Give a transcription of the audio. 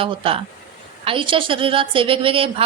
होता. आईच्या शरीराचे वेगवेगळे भाग.